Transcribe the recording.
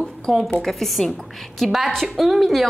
Com o Poco F5, que bate 1 milhão.